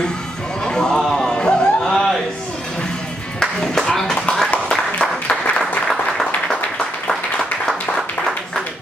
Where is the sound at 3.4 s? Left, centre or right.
Centre.